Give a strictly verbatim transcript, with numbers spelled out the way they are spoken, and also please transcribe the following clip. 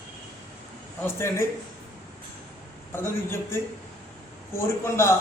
నమస్తే అండి. ప్రజలకు విజ్ఞప్తి, కోరుకొండ.